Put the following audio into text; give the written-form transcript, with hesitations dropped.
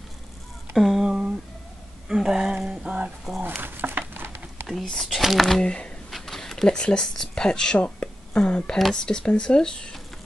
And then I've got these two Littlest Pet Shop Pez dispensers.